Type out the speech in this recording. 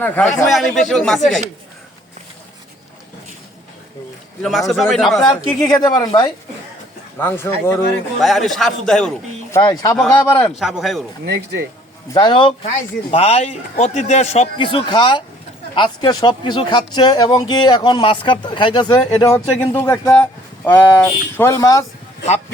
সবসময় আমি বেশিরভাগ মাছই খাই। কিন্তু মাছের ব্যাপারই না। আপনার কি কি খেতে পারেন ভাই? মাংস, গরু। ভাই, আমি সাপ শুদ্ধ খাই গরু। তাই সাপও খাই পারেন? সাপও খাই গরু। Next day. যাই হোক ভাই অতীতে সবকিছু খায়, আজকে সবকিছু খাচ্ছে এবং কি এখন মাছ খাইতেছে। এটা হচ্ছে কিন্তু একটা শোল মাছ হাফ।